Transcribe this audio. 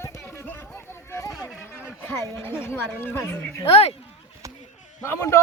Mamun.